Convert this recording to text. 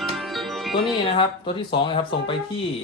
ตัวนี้นะครับ ตัวที่2นะครับส่งไปที่